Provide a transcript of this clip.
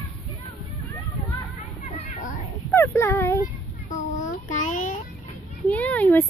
Butterfly. Oh, okay. Yeah, you want to